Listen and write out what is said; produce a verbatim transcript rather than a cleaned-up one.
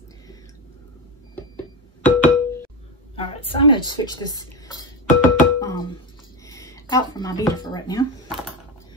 All right, so I'm gonna switch this um, out from my beater for right now.